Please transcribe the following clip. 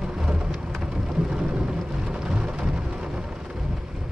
(no speech)